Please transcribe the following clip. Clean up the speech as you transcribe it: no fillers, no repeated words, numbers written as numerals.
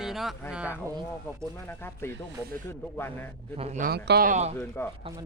เนาะ ให้จ้า ผม โอ้ขอบคุณมากนะครับ4 ทุ่มผมจะขึ้นทุกวันนะขึ้นทุกวัน เนาะก็ นะแต่เมื่อคืนก็ ธรรม